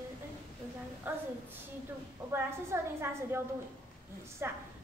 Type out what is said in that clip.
27度，我本来是设定36度以上。